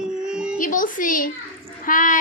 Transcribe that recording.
কি বলছি? হাই।